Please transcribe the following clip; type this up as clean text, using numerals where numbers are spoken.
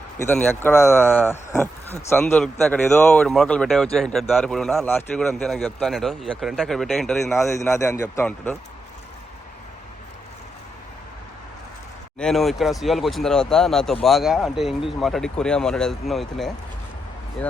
ఇతను ఎక్కడ సందు దొరికితే అక్కడ ఏదో ఒకటి మొలకలు పెట్టే వచ్చే ఉంటాడు దారి పొడవునా. లాస్ట్ ఇయర్ కూడా అంతే నాకు చెప్తాను, ఎక్కడంటే అక్కడ పెట్టే ఉంటారు, ఇది నాదే ఇది నాదే అని చెప్తా ఉంటాడు. నేను ఇక్కడ సియోల్కి వచ్చిన తర్వాత నాతో బాగా అంటే ఇంగ్లీష్ మాట్లాడి కొరియా మాట్లాడుతున్నావు ఇతనే.